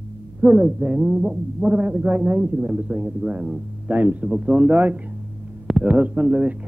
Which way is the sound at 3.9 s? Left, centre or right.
Right.